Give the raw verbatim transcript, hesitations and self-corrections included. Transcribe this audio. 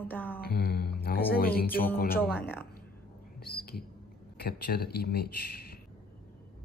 到。嗯，然后我已经做过了。做完了。 Skip capture the image。